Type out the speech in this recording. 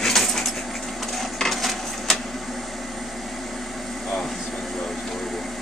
Oh, SpongeBob is horrible.